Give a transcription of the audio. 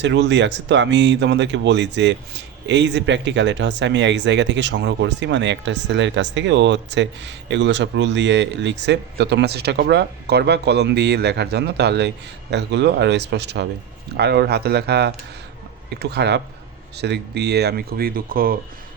Rule দিয়ে রাখছে। তো আমি তোমাদেরকে বলি যে এই যে প্র্যাকটিক্যাল, এটা হচ্ছে আমি এক জায়গা থেকে সংগ্রহ করছি, মানে একটা ছেলের কাছ থেকে। ও হচ্ছে এগুলো সব রুল দিয়ে লিখছে। তো তোমরা চেষ্টা করবা কলম দিয়ে লেখার জন্য, তাহলে লেখাগুলো আরও স্পষ্ট হবে। আর ওর হাতে লেখা একটু খারাপ, সেদিক দিয়ে আমি খুবই দুঃখ।